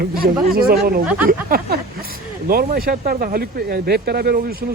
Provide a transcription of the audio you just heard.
Uzun zaman oldu. Normal şartlarda Haluk Bey, yani hep beraber oluyorsunuz.